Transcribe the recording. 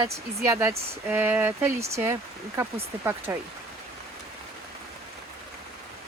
I zjadać te liście kapusty pak choi.